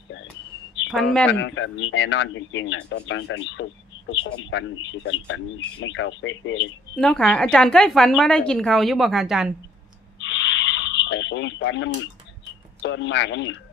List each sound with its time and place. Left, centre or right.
0.9 s speech: centre
1.3 s speech: left
6.9 s a woman's voice: centre
10.2 s a sound: left
12.8 s speech: left